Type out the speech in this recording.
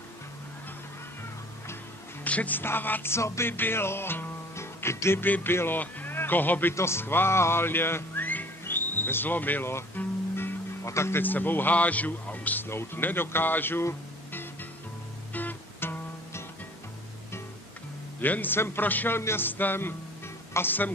Představa, co by bylo, kdyby bylo, koho by to schválně nezlomilo. A tak teď sebou hážu a usnout nedokážu. Jen jsem prošel městem a jsem